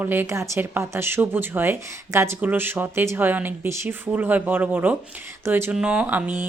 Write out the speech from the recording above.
ফলে গাছের পাতা সবুজ হয়, গাছগুলো সতেজ হয়, অনেক বেশি ফুল হয় বড় বড়। তো এই জন্য আমি